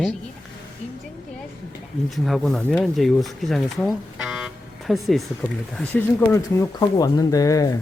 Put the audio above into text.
인증되었습니다. 인증하고 나면 이제 이 스키장에서 탈 수 있을 겁니다. 시즌권을 등록하고 왔는데.